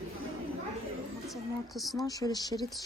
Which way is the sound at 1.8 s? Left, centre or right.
Centre.